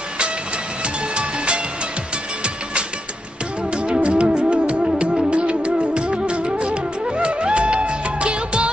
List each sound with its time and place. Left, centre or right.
1.1 s music: right
3.7 s music: right